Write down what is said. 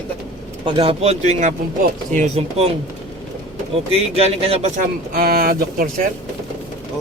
Paghapon, tuwing hapon po, sinusumpong. Okay, galing ka na ba sa doktor, sir?